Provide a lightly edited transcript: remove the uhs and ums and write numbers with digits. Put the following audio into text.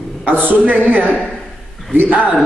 Att så länge vi är